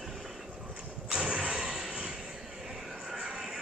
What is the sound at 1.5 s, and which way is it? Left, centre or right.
Vehicle, centre.